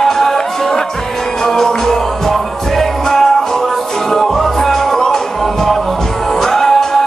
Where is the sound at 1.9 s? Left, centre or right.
Centre.